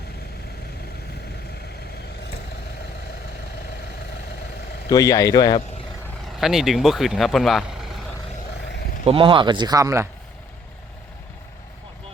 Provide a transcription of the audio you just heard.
ตัวใหญ่ด้วยครับ คันนี้ดึงบ่ขึ้นครับเพิ่นว่า ผมมาฮอดก็สิค่ำล่ะ